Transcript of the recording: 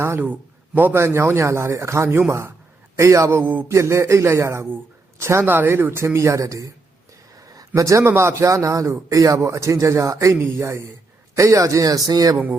လို့မောပန်းညောင်းညာလာတဲ့အခါမျိုးမှာအိပ်ရာပေါ်ကိုပစ်လဲအိပ်လိုက်ရတာကိုချမ်းသာတယ်လို့ထင်မိရတတ်တယ်။မကျန်းမမာဖျားနာလို့အိပ်ရာပေါ်အချိန်ကြာကြာအိပ်နေရရင်အိပ်ရခြင်းရဲ့ဆင်းရဲပုံကို